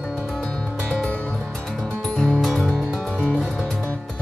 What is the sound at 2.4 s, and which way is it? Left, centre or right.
Music, centre.